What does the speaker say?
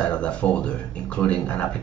Of that folder, including an application.